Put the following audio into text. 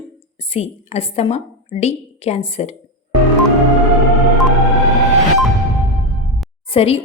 C asthma, D cancer. ಸರಿ.